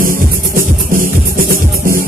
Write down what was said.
(no speech)